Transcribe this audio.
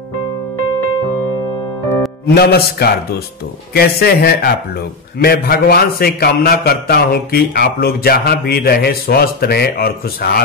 नमस्कार दोस्तों, कैसे हैं आप लोग। मैं भगवान से कामना करता हूं कि आप लोग जहां भी रहे स्वस्थ रहें और खुशहाल।